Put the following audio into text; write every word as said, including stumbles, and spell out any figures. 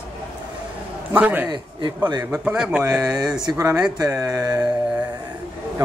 Ma è, il Palermo, il Palermo è sicuramente è